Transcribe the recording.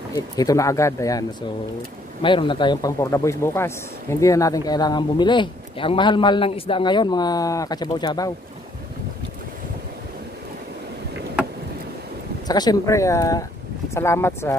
Ito na agad, ayan. So mayroon na tayong pang for the boys bukas. Hindi na natin kailangan bumili. Eh, ang mahal-mahal ng isda ngayon mga kachabaw-chabaw. Saka syempre, salamat sa